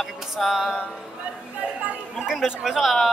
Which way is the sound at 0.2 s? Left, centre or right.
Centre.